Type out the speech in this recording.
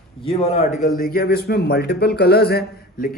ये वाला आर्टिकल देखिए, अब इसमें मल्टीपल कलर्स हैं, लेकिन।